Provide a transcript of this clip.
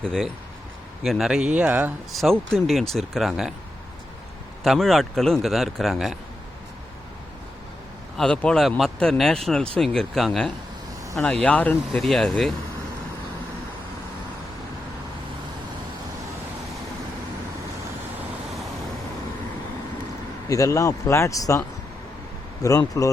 இருக்குது. இங்கே நிறையா சவுத் இண்டியன்ஸ் இருக்கிறாங்க. தமிழ் ஆட்களும் இங்கே தான் இருக்கிறாங்க. அதை போல் மற்ற நேஷ்னல்ஸும் இங்கே இருக்காங்க. ஆனால் யாருன்னு தெரியாது. இதெல்லாம் ஃப்ளாட்ஸ் தான். Ground floor.